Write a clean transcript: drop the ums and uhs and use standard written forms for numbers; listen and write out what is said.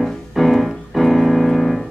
(no speech)